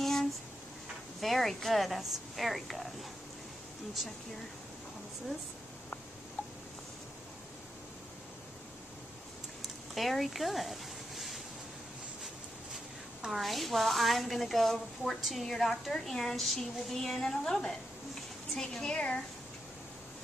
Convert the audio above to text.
Hands. Very good. That's very good. Let me check your pulses. Very good. All right. Well, I'm going to go report to your doctor, and she will be in a little bit. Okay, Take care.